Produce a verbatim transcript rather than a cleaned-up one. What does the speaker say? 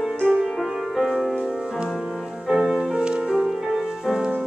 (no speech)